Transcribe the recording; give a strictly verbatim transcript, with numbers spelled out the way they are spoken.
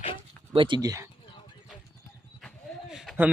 બચી ગયા.